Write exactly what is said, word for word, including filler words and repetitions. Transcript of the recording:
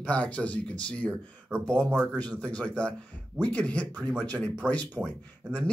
Packs, as you can see, or, or ball markers and things like that. We can hit pretty much any price point. And the